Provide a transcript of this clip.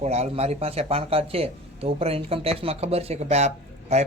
હાલ મારી પાસે પાન કાર્ડ છે, તો ઉપર ઇન્કમ ટેક્સમાં ખબર છે કે ભાઈ આ ભાઈ.